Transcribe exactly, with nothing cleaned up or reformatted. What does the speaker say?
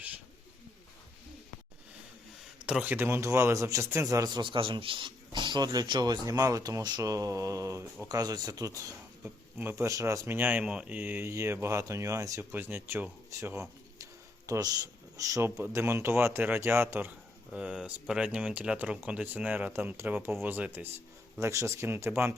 Трохи демонтували запчастин, зараз розкажемо, що для чого знімали, тому що, оказується, тут ми перший раз міняємо і є багато нюансів по зняттю всього. Тож, щоб демонтувати радіатор е, з переднім вентилятором кондиціонера, там треба повозитись. Легше скинути бампер.